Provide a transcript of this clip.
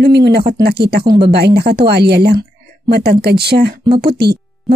Lumingon ako at nakita kong babaeng nakatuwalya lang. Matangkad siya, maputi.